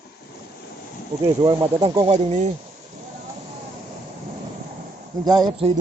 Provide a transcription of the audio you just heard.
โอเคสวยมาจะตั้งกล้องไว้ตรงนี้ ซึ่งใช้ FC.